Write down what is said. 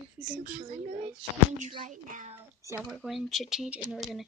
So guys, I'm gonna change right now. So yeah, we're going to change and we're gonna.